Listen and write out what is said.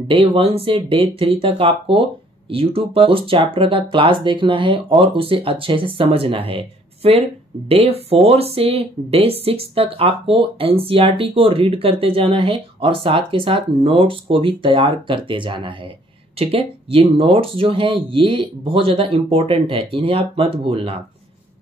Day 1 से day 3 तक आपको यूट्यूब पर उस चैप्टर का क्लास देखना है और उसे अच्छे से समझना है। फिर डे 4 से डे 6 तक आपको एनसीईआरटी को रीड करते जाना है और साथ के साथ नोट्स को भी तैयार करते जाना है। ठीक है, ये नोट्स जो हैं ये बहुत ज़्यादा इंपॉर्टेंट है, इन्हें आप मत भूलना।